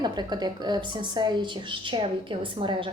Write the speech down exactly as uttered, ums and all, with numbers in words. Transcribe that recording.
Наприклад, як в Сінсеї чи ще в якихось мережах.